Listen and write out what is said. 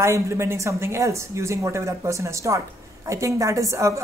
Implementing something else using whatever that person has taught. I think that is a